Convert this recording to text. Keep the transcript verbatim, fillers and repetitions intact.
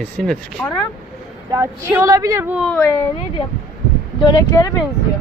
Cinsi nedir ki? Arap ya şey olabilir bu e, neydi? Döneklere benziyor.